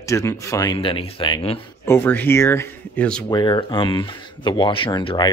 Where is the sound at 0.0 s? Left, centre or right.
Centre.